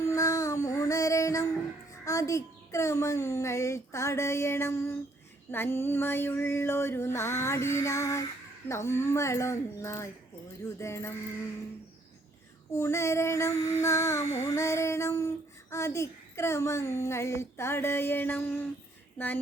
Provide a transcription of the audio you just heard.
നാം ഉണരണം, അതിക്രമങ്ങൾ തടയണം. നന്മയുള്ളൊരു നാടിനായി നമ്മളൊന്നായി പൊരുതണം. ഉണരണം, നാം ഉണരണം, അതിക്രമങ്ങൾ തടയണം.